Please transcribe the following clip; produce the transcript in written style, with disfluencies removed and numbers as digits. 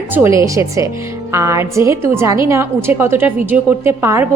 চলে এসেছে। আর যেহেতু জানি না উঠে কতটা ভিডিও করতে পারবো।